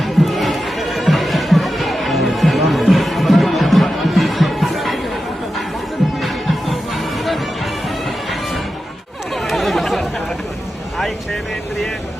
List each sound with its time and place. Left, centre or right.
0.0 s music: centre
6.2 s music: centre
9.3 s chatter: centre